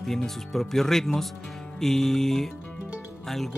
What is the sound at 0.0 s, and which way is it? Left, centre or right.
Speech, centre.